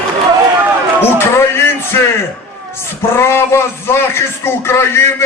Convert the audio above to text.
Українці, справа захисту України.